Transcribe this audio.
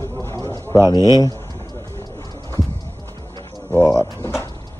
Pra mim. Bora.